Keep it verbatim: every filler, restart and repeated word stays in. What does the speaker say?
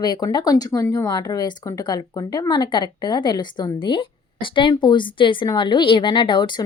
వేయకుండా కొంచెం కొంచెం వాటర్ వేసుకుంటూ కలుపుకుంటే మనకు కరెక్ట్గా తెలుస్తుంది. ఫస్ట్ టైం పూజ చేసిన వాళ్ళు ఏవైనా డౌట్స్.